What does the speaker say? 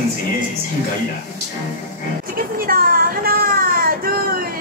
선생의 생가이다. 찍겠습니다. 하나, 둘.